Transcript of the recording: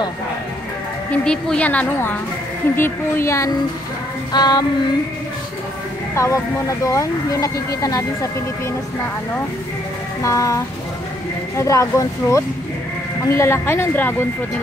Hindi po yan ano ah. Hindi po yan tawag mo na doon, yung nakikita natin sa Pilipinas na ano, na dragon fruit. Ang lalaki ng dragon fruit nila.